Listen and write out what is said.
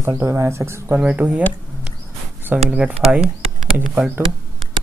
Equal to minus x square by 2 here. So we will get phi is equal to.